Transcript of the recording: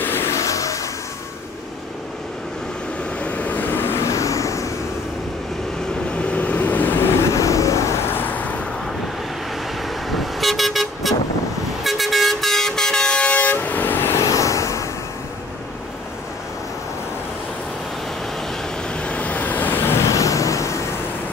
(no speech)